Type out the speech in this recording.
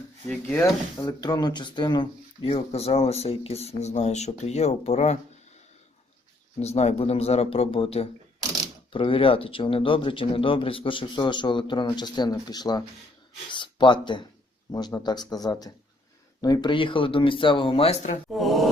EGR, електронну частину, і оказалося якісь, не знаю, що то є, опора. Не знаю, будемо зараз пробувати провіряти, чи вони добрі, чи не добрі. Скоріше всього, що електронна частина пішла спати, можна так сказати. Ну і приїхали до місцевого майстра.